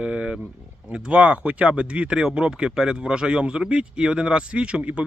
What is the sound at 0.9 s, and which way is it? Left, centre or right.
Speech, right.